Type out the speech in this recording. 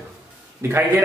दिखाई दे।